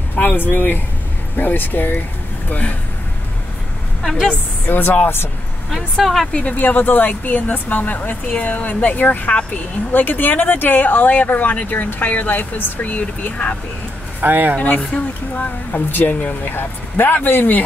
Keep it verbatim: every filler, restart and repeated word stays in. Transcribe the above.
That was really, really scary, but it I'm just, was, it was awesome. I'm so happy to be able to like be in this moment with you and that you're happy. Like at the end of the day, all I ever wanted your entire life was for you to be happy. I am. I'm, And I feel like you are. I'm genuinely happy. That made me